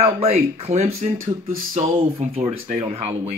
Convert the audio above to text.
Out late. Clemson took the soul from Florida State on Halloween.